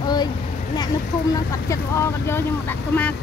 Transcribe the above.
អើយអ្នកនៅភូមិហ្នឹងគាត់ចិត្តល្អគាត់យកខ្ញុំមកដាក់កម្មា។